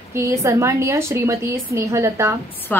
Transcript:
की सन्माननीय श्रीमती स्नेहलता.